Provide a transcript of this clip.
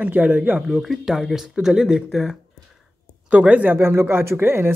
And क्या रहेगी आप लोगों की टारगेट्स। तो चलिए देखते हैं। तो गाइज यहाँ पे हम लोग आ चुके हैं।